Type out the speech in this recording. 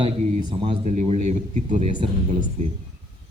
ಈ ಸಮಾಜದಲ್ಲಿ ಒಳ್ಳೆಯ ವ್ಯಕ್ತಿತ್ವದ ಹೆಸರನ್ನು ಗಳಿಸಲಿ.